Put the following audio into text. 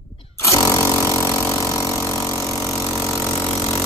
(no speech)